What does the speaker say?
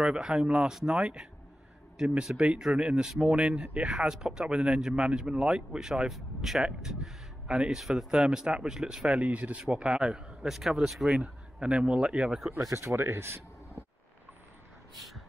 Drove it home last night, didn't miss a beat, driven it in this morning. It has popped up with an engine management light, which I've checked, and it is for the thermostat, which looks fairly easy to swap out. So let's cover the screen and then we'll let you have a quick look as to what it is.